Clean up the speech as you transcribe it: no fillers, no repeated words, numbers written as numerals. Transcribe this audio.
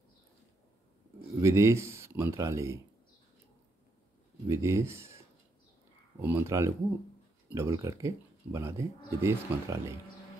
विदेश मंत्रालय, विदेश और मंत्रालय को डबल करके बना दें, विदेश मंत्रालय।